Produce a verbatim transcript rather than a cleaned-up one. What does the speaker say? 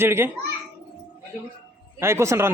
ఈడికి. అయ్యి కూర్చొని రా.